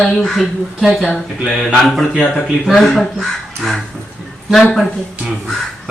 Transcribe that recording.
એવું થઈ ગયું, ખેંચ આવે. એટલે નાનપણથી આ તકલીફ હતી? નાનપણથી. નાનપણથી. નાનપણથી. હમ.